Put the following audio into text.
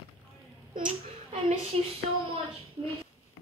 I miss you so much. Me.